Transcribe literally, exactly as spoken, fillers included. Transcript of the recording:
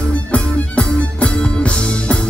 (no speech)